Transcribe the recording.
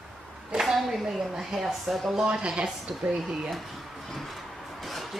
There's only me in the house, so the lighter has to be here.